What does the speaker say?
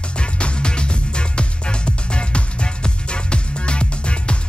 (no speech)